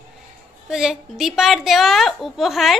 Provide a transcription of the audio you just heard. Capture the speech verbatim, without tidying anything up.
তো যে দীপার দেওয়া উপহার।